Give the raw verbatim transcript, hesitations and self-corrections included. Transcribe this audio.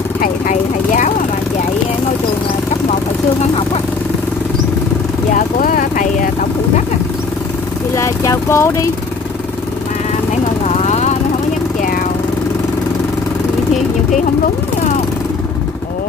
Thầy thầy thầy giáo mà dạy ngôi trường cấp một hồi xưa Ngân học á, vợ của thầy tổng phụ trách á, thì là chào cô đi, mà mẹ ngờ ngợ, mẹ không có dám chào, nhiều khi nhiều khi không đúng, phải không? Ủa.